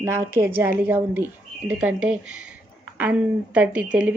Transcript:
నాకే జాలిగా ఉంది. ఎందుకంటే అంతటి తెలివి.